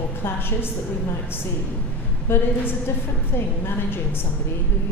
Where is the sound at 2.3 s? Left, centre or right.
Left.